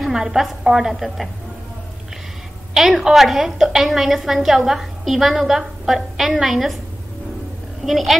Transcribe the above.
हमारे पास ऑड आ जाता है। N odd है तो n minus 1 क्या होगा, इवन होगा, और n minus यानी n।